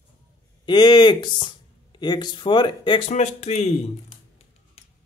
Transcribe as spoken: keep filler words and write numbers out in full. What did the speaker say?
X. X for Xmas tree.